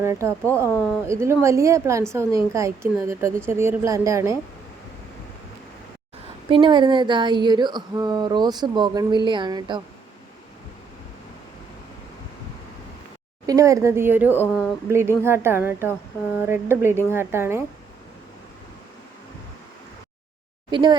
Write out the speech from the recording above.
കേട്ടോ. അപ്പോൾ ഇതിലും വലിയ പ്ലാന്റ്സാണ് നിങ്ങൾക്ക് അയക്കുന്നത് കേട്ടോ. ഇത് ചെറിയൊരു പ്ലാന്റ് ആണ്. പിന്നെ വരുന്നത് ഇതാ ഈ ഒരു റോസ് ബോഗൺവില്ലയാണ് കേട്ടോ. പിന്നെ വരുന്നത് ഈ ഒരു ബ്ലീഡിങ് ഹാർട്ടാണ് കേട്ടോ. Red bleeding ഹാർട്ടാണ്. പിന്നെ.